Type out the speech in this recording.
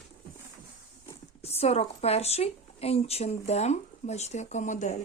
41-й H&M. Бачите, яка модель.